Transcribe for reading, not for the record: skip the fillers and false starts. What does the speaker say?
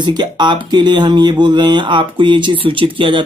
कि आपके लिए हम ये बोल रहे हैं, आपको ये चीज सूचित किया जाता।